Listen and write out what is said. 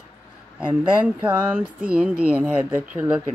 And then comes the Indian head that you're looking